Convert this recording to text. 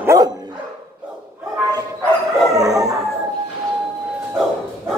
(no speech)